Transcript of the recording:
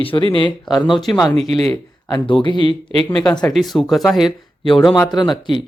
ईश्वरीने अर्णवची मागणी केली आहे आणि दोघेही एकमेकांसाठी सुखच आहेत एवढं मात्र नक्की.